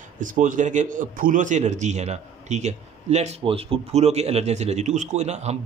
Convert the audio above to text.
Suppose करें कि फूलों से एलर्जी है ना, ठीक है, let's suppose फूलों के एलर्जी से एलर्जी, तो उसको ना हम।